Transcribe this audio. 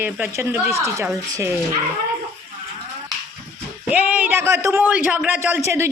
প্রচণ্ড বৃষ্টি চলছে। এই দেখো, তুমুল ঝগড়া চলছে।